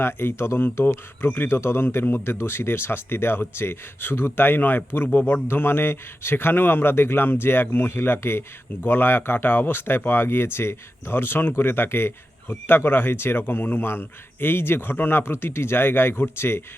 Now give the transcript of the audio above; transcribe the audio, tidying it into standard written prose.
এই তদন্ত, প্রকৃত তদন্তের মধ্যে দোষীদের শাস্তি দেওয়া হচ্ছে। শুধু তাই নয়, পূর্ব বর্ধমানে সেখানেও আমরা দেখলাম যে এক মহিলাকে গলা কাটা অবস্থায় পাওয়া গিয়েছে, ধর্ষণ করে তাকে হত্যা করা হয়েছে, এরকম অনুমান। এই যে ঘটনা প্রতিটি জায়গায় ঘটছে।